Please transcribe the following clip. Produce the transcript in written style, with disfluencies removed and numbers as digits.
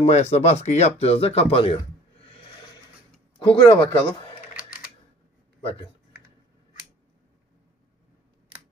Mayasına baskı yaptığınızda kapanıyor. Cougar'a bakalım. Bakın.